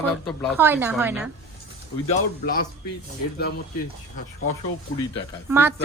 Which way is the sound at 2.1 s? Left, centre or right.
Left.